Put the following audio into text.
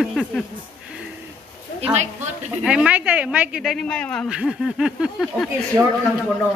I-mic po. Ay, mic tayo, mic yun ni mama. Okay, short lang po no.